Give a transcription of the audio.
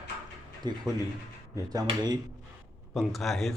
ती खोली याच्यामध्येही पंखा आहे.